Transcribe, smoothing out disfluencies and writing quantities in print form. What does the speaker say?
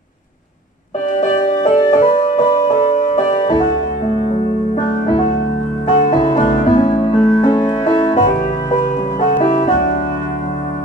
(no speech)